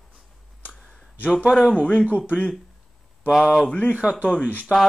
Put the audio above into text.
Že v prvem ovinku pri Pavlihatovi štali.